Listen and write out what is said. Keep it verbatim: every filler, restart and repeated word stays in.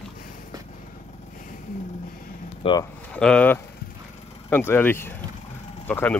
Ja, äh, ganz ehrlich, ist doch keine